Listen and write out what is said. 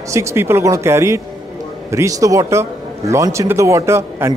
Six people are going to carry it, reach the water, launch into the water and